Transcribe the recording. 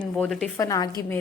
ತಿನ್ಬೋದು ಟಿಫನ್ ಆಗಿ ಮೇಲೆ.